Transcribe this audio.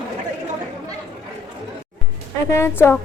এখানে।